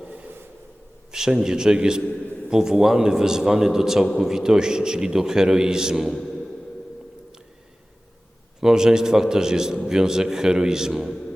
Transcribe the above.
Wszędzie człowiek jest powołany, wezwany do całkowitości, czyli do heroizmu. W małżeństwach też jest obowiązek heroizmu.